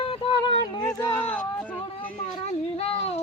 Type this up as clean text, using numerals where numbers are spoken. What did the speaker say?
તારા નેજા મારા લીલા.